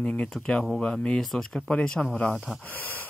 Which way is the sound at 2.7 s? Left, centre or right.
Left.